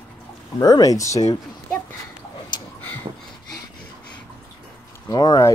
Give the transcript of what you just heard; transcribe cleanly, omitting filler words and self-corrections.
Mermaid suit? Yep. All right.